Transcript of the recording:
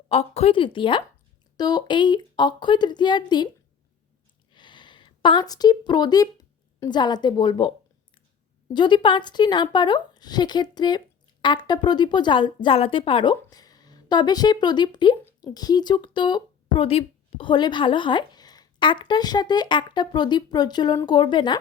অক্ষয় তৃতীয়া। তো এই অক্ষয় তৃতীয়ার দিন 5টি প্রদীপ জ্বালাতে বলবো। যদি 5টি না পারো সেক্ষেত্রে একটা প্রদীপও জ্বালাতে পারো, তবে সেই প্রদীপটি ঘিযুক্ত প্রদীপ হলে ভালো হয়। একটার সাথে একটা প্রদীপ প্রজ্বলন করবে না।